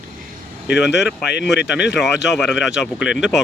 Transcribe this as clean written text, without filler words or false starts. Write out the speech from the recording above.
இது வந்து பயன்முறை தமிழ் ராஜா வரதராஜா புக்கிலிருந்து.